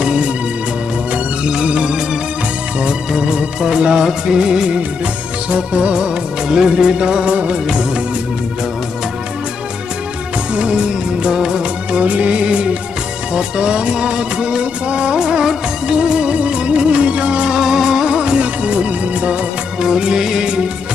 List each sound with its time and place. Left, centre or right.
0.0 s music: right
1.4 s music: right
3.1 s music: centre
4.0 s music of bollywood: centre
5.5 s music: right
10.5 s music of bollywood: right
12.0 s music: right
17.6 s music: centre
18.4 s music: right
19.8 s music of bollywood: centre